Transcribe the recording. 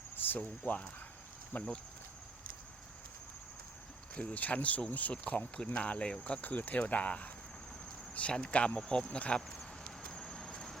สูงกว่ามนุษย์ คือชั้นสูงสุดของผืนนาเลวก็คือเทวดา ชั้นกามภพนะครับ